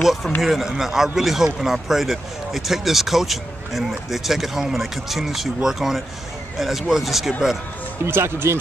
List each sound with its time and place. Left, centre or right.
0.0 s a man's voice: centre
8.0 s speech: right